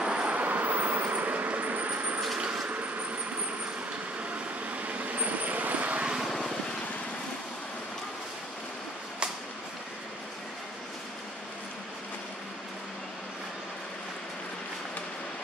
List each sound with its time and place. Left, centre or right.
0.0 s vehicle: right
2.3 s vehicle: right
2.7 s vehicle: right
4.6 s vehicle: right